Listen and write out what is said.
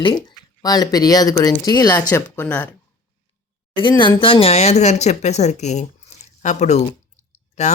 వాళ్ళ ఫిర్యాదు గురించి ఇలా చెప్పుకున్నారు. జరిగిందంతా న్యాయాధికారి చెప్పేసరికి అప్పుడు.